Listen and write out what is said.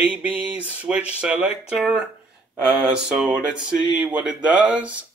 Abeez switch selector. So let's see what it does.